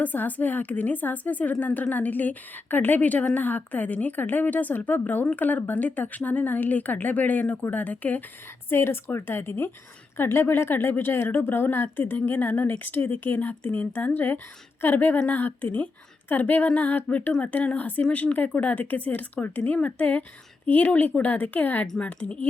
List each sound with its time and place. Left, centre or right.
0.0 s a woman's voice: left
8.7 s a woman's voice: left